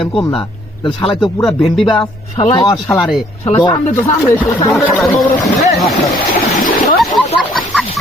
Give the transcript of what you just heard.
আমি কম না, তাহলে শালাই তো পুরা ভেন্ডি বাস। শালাই- শালারে। শালা চান্দে তো চান্দে, শালা চান্দে। খবর আছে।